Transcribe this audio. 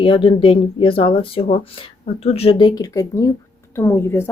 Я один день в'язала всього, а тут вже декілька днів тому в'язала.